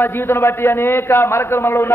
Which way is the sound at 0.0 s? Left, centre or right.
Left.